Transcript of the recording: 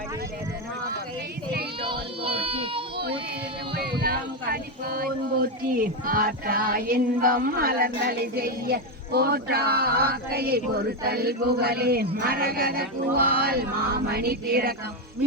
மாக்கை செய்தோன் போற்றி. உள்ளம் கழிப்போன் போற்றி. ஆற்றா இன்பம் மலர்ந்தளி செய்ய போற்றா ஆக்கையை பொறுத்தல் புகழே. மரகத குவால் மாமணி பிறக்கம்.